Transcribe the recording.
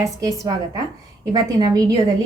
ಕ್ಲಾಸ್ಗೆ ಸ್ವಾಗತ. ಇವತ್ತಿನ ವಿಡಿಯೋದಲ್ಲಿ